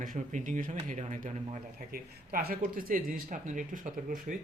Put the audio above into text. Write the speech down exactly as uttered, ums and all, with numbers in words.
অনেক সময় প্রিন্টিংয়ের সময় হেডে অনেক ধরনের ময়লা থাকে। তো আশা করতেছি এই জিনিসটা আপনারা একটু সতর্ক সহিত।